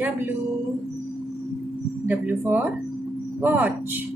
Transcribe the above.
W. W for watch.